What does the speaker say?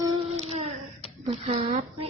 นะครับ